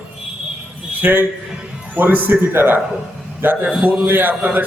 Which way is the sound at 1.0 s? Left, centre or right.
Right.